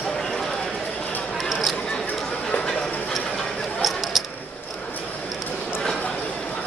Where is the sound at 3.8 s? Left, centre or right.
Centre.